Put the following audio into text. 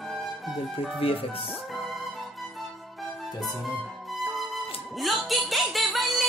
Dilpreet VFX. Casino.